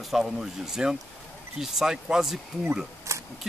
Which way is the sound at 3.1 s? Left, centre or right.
Right.